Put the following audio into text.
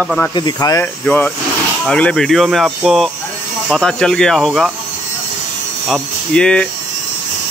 बना के दिखाए, जो अगले वीडियो में आपको पता चल गया होगा। अब ये।